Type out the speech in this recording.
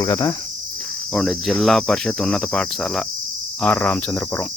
కదా. జిల్లా పరిషత్ ఉన్నత పాఠశాల are Ramachandrapuram.